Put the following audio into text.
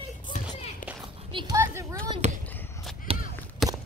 Because it ruins it.